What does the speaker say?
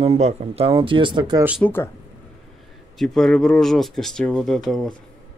Баком. Там вот есть такая штука, типа ребро жесткости, вот это вот.